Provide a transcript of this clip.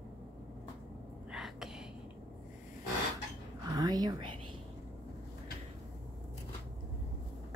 Okay. Are you ready?